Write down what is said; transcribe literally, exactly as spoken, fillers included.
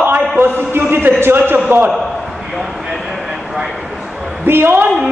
I persecuted the church of God. Beyond measure and tried to destroy it. Beyond.